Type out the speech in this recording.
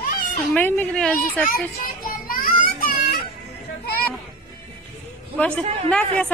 سرمه می‌گیری از سرپیچ؟ باشه. نه.